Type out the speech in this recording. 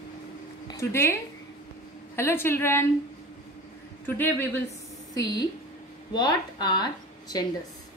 Today, hello children. Today we will see what are genders.